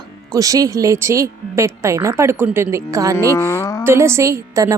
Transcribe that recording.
ఖుషి లేచి బెడ్ పైన పడుకుంటుంది. కానీ తులసి తన